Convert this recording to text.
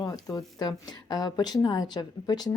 Тут починаючи.